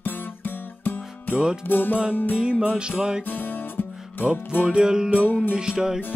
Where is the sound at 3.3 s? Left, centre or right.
Left.